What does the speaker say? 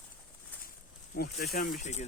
Muhteşem bir şekilde.